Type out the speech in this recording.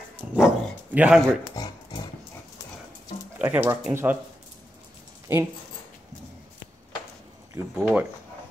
You're hungry. Okay, Rock, inside. In. Good boy.